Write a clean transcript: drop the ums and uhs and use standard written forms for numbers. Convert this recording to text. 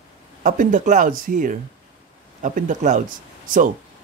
Up in the clouds here. Up in the clouds. So,